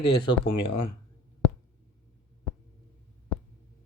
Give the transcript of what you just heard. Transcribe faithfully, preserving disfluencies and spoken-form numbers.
대해서 보면.